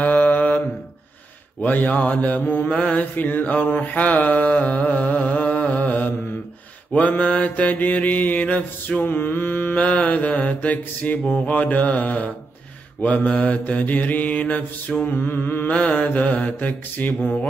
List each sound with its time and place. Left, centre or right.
0.0 s mantra: left
1.6 s mantra: left
5.1 s music: left
6.9 s mantra: left
9.8 s mantra: left
15.0 s mantra: left
15.7 s mantra: left